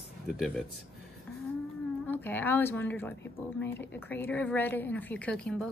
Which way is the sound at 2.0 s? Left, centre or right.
Centre.